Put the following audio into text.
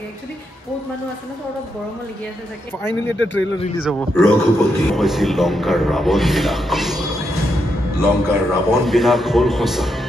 Actually বহুত মানুহ আছে ন, তো অলপ গৰমো লাগি আছে চাগে। Finally এটা ট্ৰেইলাৰ ৰিলিজ হ'ব। ৰঘুপতি হৈছিল লংকাৰ ৰাৱণ বিনাশ কৰিবলৈ। লংকাৰ ৰাৱণ বিনাশ হ'ল সঁচা।